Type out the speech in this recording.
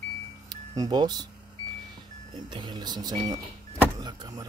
Un Boss. Déjenles enseño la cámara.